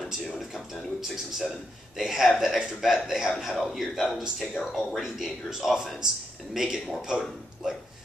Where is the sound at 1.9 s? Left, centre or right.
Centre.